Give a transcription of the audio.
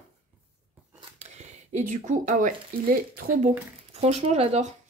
Et du coup, ah ouais, il est trop beau. Franchement, j'adore.